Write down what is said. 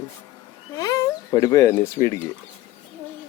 పడిపోయా నీ స్పీడ్కి.